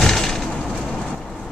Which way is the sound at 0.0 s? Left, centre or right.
Centre.